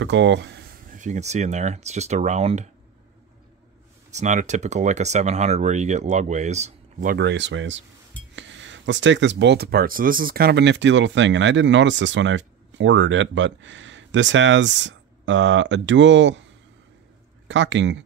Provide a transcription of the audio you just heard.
Typical, if you can see in there, it's just a round. It's not a typical like a 700 where you get lugways, lug raceways. Let's take this bolt apart. So this is kind of a nifty little thing, and I didn't notice this when I ordered it, but this has a dual cocking.